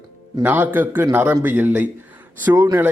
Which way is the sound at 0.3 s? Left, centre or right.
Centre.